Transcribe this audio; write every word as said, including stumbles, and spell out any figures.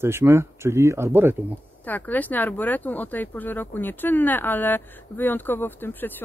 Jesteśmy, czyli arboretum. Tak, leśne arboretum o tej porze roku nieczynne, ale wyjątkowo w tym przedświątecznym.